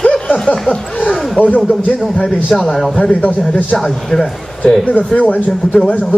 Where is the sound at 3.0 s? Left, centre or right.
Left.